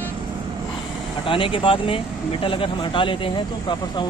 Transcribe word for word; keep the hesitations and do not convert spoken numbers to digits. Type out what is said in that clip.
हटाने के बाद में मेटल अगर हम हटा लेते हैं तो प्रॉपर साउंड।